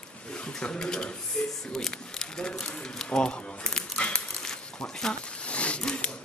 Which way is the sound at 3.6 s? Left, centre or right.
Centre.